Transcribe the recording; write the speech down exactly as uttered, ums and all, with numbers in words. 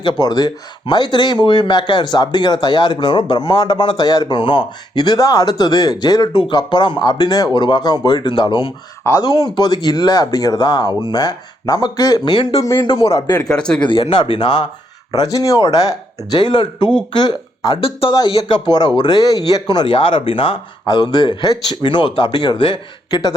போகிறது Maithri movie makers அப்படிங்கிற தயாரிப்பு நிறுவனம், பிரம்மாண்டமான தயாரிப்பு நிறுவனம். இதுதான் அடுத்தது ஜெயிலர் டூக்கு அப்புறம் அப்படின்னு ஒரு பக்கம் போயிட்டு இருந்தாலும் அதுவும் இப்போதைக்கு இல்லை அப்படிங்கிறது தான் உண்மை. நமக்கு மீண்டும் மீண்டும் ஒரு அப்டேட் கிடைச்சிருக்குது. என்ன அப்படின்னா, ரஜினியோட ஜெயிலர் டூக்கு அடுத்ததாக இயக்க போகிற ஒரே இயக்குனர் யார் அப்படின்னா அது வந்து ஹெச் வினோத் அப்படிங்கிறது. கிட்டத்தட்ட.